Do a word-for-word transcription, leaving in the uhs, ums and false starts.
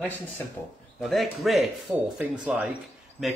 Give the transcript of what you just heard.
Nice and simple. Now they're great for things like making